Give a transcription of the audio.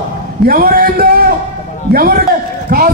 ఎవరేందో ఎవరు.